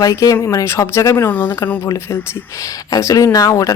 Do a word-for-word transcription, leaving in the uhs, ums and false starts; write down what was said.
সবাইকে আমি মানে সব জায়গায় আমি নন্দনকানন বলে ফেলছি, অ্যাকচুয়ালি না, ওটা।